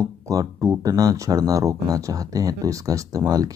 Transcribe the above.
का टूटना झड़ना रोकना चाहते हैं तो इसका इस्तेमाल।